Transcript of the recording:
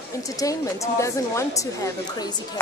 Entertainment. Who doesn't want to have a crazy